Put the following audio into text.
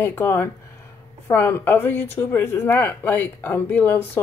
Take on from other YouTubers. It's not like BLove So.